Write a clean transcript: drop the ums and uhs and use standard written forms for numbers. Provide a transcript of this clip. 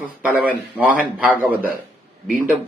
തലവൻ മോഹൻ ഭാഗവത് വീണ്ടും.